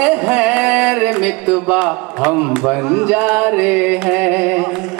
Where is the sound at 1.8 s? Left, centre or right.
Centre.